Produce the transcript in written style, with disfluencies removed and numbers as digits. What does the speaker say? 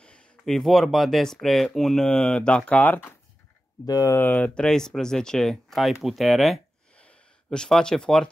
E vorba despre un Dakar de 13 cai putere. Își face foarte